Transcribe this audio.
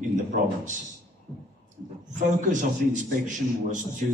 in the province. The focus of the inspection was to